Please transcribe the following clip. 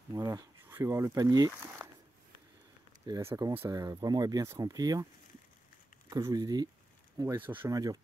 Voilà, je vous fais voir le panier. Et là, ça commence à vraiment à bien se remplir. Comme je vous ai dit, on va aller sur le chemin du